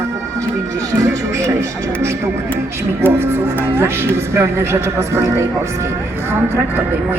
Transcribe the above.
96 sztuk śmigłowców dla Sił Zbrojnych Rzeczypospolitej Polskiej. Kontrakt obejmuje